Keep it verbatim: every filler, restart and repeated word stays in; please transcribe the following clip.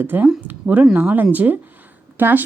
ஒரு நாலஞ்சு கேஷ்.